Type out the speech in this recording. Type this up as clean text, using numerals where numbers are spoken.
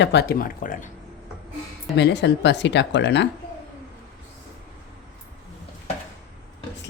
ಚಪಾತಿ ಮಾಡ್ಕೊಳ್ಳೋಣ. ಆಮೇಲೆ ಸ್ವಲ್ಪ ಹಸಿಟ್ಟು ಹಾಕ್ಕೊಳ್ಳೋಣ.